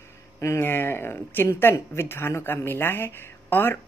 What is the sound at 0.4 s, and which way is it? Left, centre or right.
Speech, left.